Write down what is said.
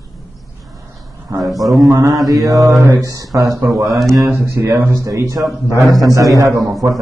A ver, por un maná, tío, espadas por guadañas, exiliamos este bicho. Vale, tanta vida como fuerza.